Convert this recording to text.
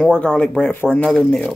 More garlic bread for another meal.